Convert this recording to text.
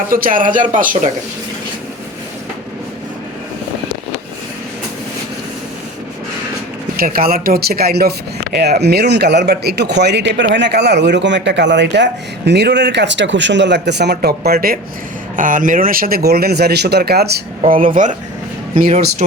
মাত্র 4500 টাকা। এটার কালারটা হচ্ছে kind of maroon colour, but একটু খয়েরি টাইপের হয় না কালার, ওইরকম একটা কালার। এটা মিররের কাজটা খুব সুন্দর লাগতেছে আমার টপ পার্টে, আর মেরুনের সাথে গোল্ডেন জারি সুতার কাজ, all over mirror.